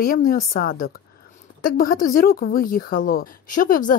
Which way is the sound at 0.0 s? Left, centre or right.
Left.